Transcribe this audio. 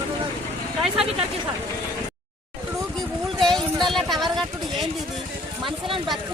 कैसा भी करके सर। ఇప్పుడు ఈ ఊళ్ళే ఇండ్ల టవర్ కట్టుడు ఏంది ఇది? మనుషులను బతుకు.